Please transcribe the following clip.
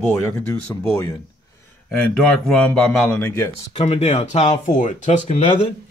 Boy, I can do some bullion. And Dark Rum by Malin and Goetz. Coming down, Tom Ford, Tuscan Leather.